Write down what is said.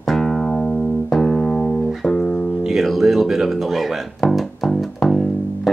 You get a little bit of it in the low end.